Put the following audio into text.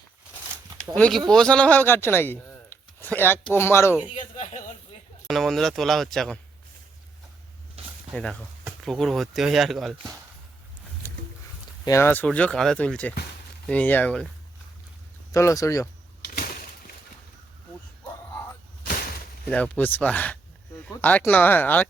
তুমি কি পৌঁছানো ভাবে কাটছো নাকি? এক কোপ মারো। বন্ধুরা, তোলা হচ্ছে এখন। এই দেখো, পুকুর ভর্তি হয়ে আর কল। এখানে আমার সূর্য কাঁধে তুলছে, নিয়ে যাবে বলে। তোলো সূর্য। এই দেখো পুষ্পা। আরেক না, হ্যাঁ, আরেক।